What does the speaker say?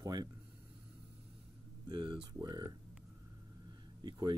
Point is where equation.